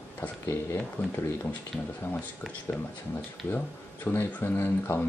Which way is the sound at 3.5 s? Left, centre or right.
Left.